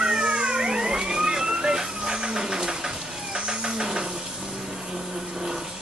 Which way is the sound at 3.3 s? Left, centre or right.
Right.